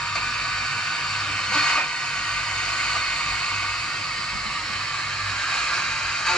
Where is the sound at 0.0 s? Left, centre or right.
Centre.